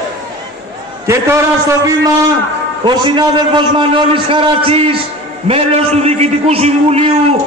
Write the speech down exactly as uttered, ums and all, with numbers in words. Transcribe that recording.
Και τώρα στο βήμα ο συνάδελφος Μανώλης Χαρατσής, μέλος του Διοικητικού Συμβουλίου.